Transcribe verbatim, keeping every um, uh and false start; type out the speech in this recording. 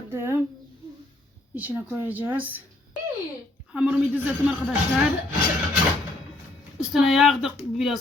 İçine koyacağız. Hamurumu düzelttim arkadaşlar. Üstüne yağ biraz.